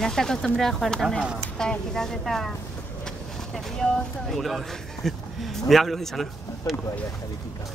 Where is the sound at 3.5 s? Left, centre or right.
Centre.